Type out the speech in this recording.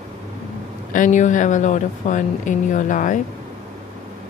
and you have a lot of fun in your life.